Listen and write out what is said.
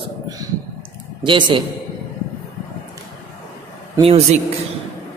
जैसे म्यूज़िक।